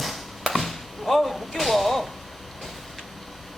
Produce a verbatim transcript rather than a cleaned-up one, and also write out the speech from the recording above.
아, 왜 곱게 와?